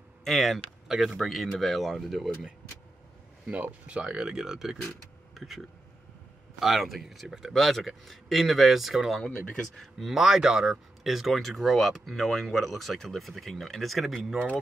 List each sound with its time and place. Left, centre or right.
0.2 s speech: centre
3.8 s speech: right; by 14.4 s centre